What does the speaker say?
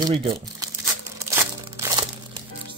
Here we go.